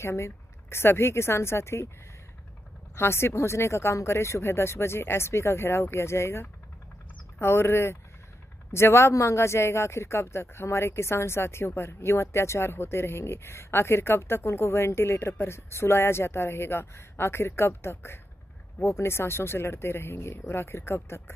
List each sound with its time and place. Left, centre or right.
0.0 s speech: left
3.0 s speech: left